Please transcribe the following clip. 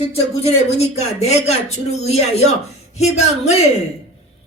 7절 9절에 보니까 내가 주를 의하여 해방을.